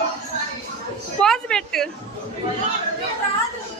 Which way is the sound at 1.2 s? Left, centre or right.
Centre.